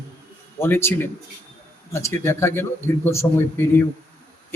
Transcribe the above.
বলেছিলেন, আজকে দেখা গেল দীর্ঘ সময় পেরিয়েও।